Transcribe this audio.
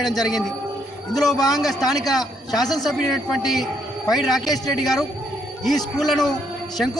జరిగింది. ఇందులో భాగంగా స్థానిక శాసనసభ్యులైనటువంటి పైడి రాకేష్ రెడ్డి గారు ఈ స్కూళ్లను శంకు